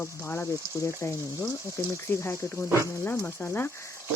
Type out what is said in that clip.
ಭಾಳ ಬೇಕು ಕುದಿಯೋಕೆ timing. Okay, ಮಿಕ್ಸಿಗೆ ಹಾಕಿ ಇಟ್ಕೊಂಡಿದ್ನೆಲ್ಲ ಮಸಾಲ.